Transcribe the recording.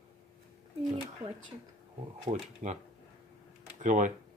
Не хочет. Хочет, на. Открывай.